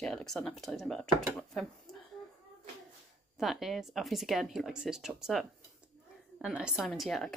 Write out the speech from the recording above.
Yeah, it looks unappetising, but I've chopped it up for him. That is Alfie's again. He likes his chops up. And that is Simon's. Yeah, I